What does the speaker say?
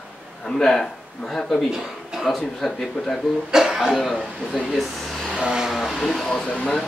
हाम्रा महाकवि लक्ष्मीप्रसाद देवकोटाको आजको चाहिँ यस पुनित अवसरमा।